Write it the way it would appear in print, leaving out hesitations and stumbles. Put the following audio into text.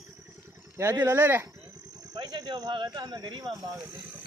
यादी लले रे। पैसे देव भागत, हमें गरीब हम भागत।